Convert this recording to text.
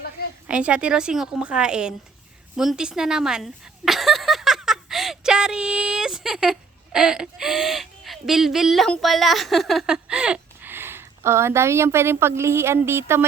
Ayun si Ate Rosing oh, kumakain. Buntis na naman. Charis! Bilbil lang pala. Oh, ang dami niyang pwedeng paglihian dito. May